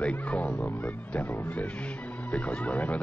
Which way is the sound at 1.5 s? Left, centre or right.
Left.